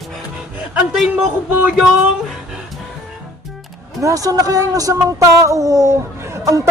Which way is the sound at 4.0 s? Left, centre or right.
Right.